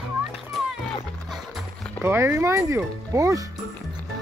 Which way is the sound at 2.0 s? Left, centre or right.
Centre.